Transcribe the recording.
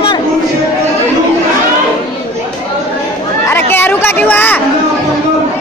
अरे क्या रुका क्यों है?